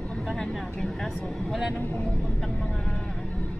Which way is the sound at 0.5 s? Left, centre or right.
Centre.